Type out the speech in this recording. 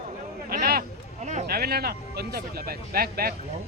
అన్నా, నవీన్ అన్న, కొంచెం ఇట్లా back back back.